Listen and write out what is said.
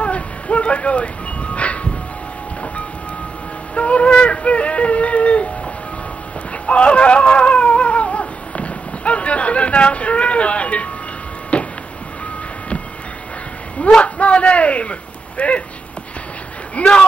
Where am I going? Don't hurt me! Ah! I'm just an announcer! What's my name? Bitch! No!